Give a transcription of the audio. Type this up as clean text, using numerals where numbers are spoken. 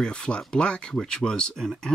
Flat Black, which was an